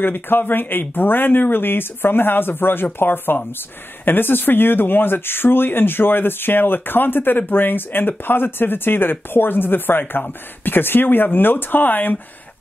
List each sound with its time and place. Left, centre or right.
0.0 s speech: left